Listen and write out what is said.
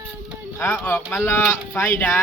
พาออกมาเลาะไฟดั